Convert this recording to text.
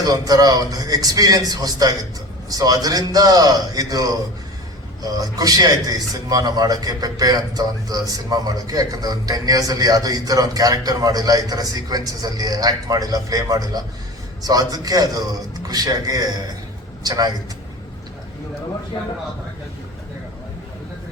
ಒಂಥರ ಒಂದು experience ಹೊಸದಾಗಿತ್ತು. So ಅದರಿಂದ ಇದು ಖುಷಿ ಆಯ್ತು ಈ ಸಿನಿಮಾನ ಮಾಡೋಕ್ಕೆ, ಪೆಪೆ ಅಂತ ಒಂದು ಸಿನಿಮಾ ಮಾಡೋಕ್ಕೆ. ಯಾಕಂದ್ರೆ ಒಂದು 10 ಇಯರ್ಸ್ ಅಲ್ಲಿ ಯಾವ್ದು ಈ ತರ ಒಂದು ಕ್ಯಾರೆಕ್ಟರ್ ಮಾಡಿಲ್ಲ, ಈ ತರ ಸೀಕ್ವೆನ್ಸಸ್ ಅಲ್ಲಿ ಆಕ್ಟ್ ಮಾಡಿಲ್ಲ, ಪ್ಲೇ ಮಾಡಿಲ್ಲ. ಸೊ ಅದಕ್ಕೆ ಅದು ಖುಷಿಯಾಗಿ ಚೆನ್ನಾಗಿತ್ತು.